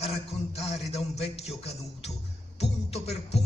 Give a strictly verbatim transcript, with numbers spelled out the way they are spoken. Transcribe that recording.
A raccontare da un vecchio canuto, punto per punto.